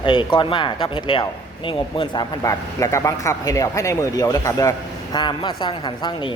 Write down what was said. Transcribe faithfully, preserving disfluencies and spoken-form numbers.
ไอ้ก้อนมากับเฮ็ดแล้วในงบ หมื่นสามพัน บาท แล้วก็บังคับให้แล้วภายในมือเดียวนะครับเด้อห้ามมาสร้างหันสร้างนี่